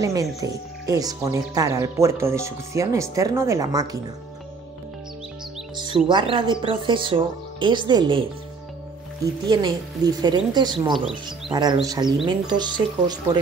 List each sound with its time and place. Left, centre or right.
0.0 s speech: centre
6.0 s speech: centre
9.2 s speech: centre